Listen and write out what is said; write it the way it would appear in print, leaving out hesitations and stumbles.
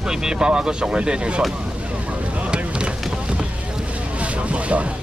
贵妃包啊，阁上内底张选。